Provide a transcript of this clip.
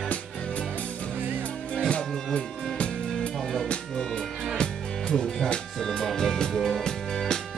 Couple of week, huddled on the floor, cool cats and a mum at the door.